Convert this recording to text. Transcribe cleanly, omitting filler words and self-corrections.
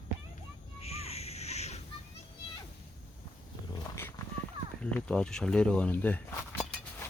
이렇게 펠렛도 아주 잘 내려가는데.